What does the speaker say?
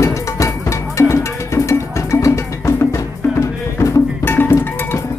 (no speech)